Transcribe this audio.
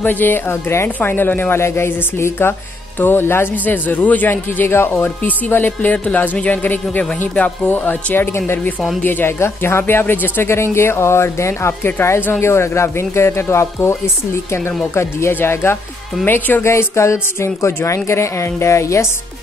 बजे grand final होने वाला है गाइज इस लीग का, तो लाजमी से ज़रूर ज्वाइन कीजिएगा। और पीसी वाले प्लेयर तो लाजमी ज्वाइन करें, क्योंकि वहीं पे आपको चैट के अंदर भी फॉर्म दिया जाएगा जहां पे आप रजिस्टर करेंगे और then आपके ट्रायल्स होंगे और अगर आप विन करते हैं तो आपको इस लीग के अंदर मौका दिया जाएगा। तो make sure guys कल स्ट्रीम को ज्वाइन करें। And yes.